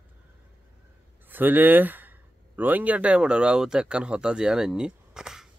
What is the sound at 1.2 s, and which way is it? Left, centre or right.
Speech, centre.